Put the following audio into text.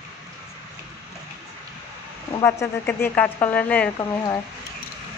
বাচ্চাদেরকে দিয়ে কাজ করালে এরকমই হয়।